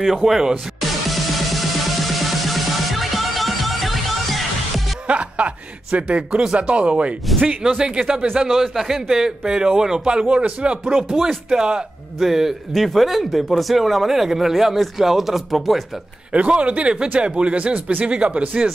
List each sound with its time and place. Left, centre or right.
0.0 s speech: centre
0.7 s music: centre
5.0 s music: right
5.9 s speech: right
6.7 s speech: right
7.6 s speech: right
8.5 s speech: centre; by 11.1 s right
11.1 s speech: centre
16.4 s speech: right
18.4 s speech: right